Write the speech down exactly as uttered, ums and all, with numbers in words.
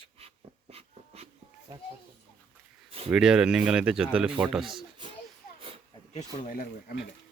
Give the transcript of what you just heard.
Video ರನ್ನಿಂಗಲ್ಲಿದೆ, ಜೊತೆಲಿ photos. ಅದು taste ಕೊಡುವ ಎಲ್ಲರಿಗೂ ಆಮೇಲೆ.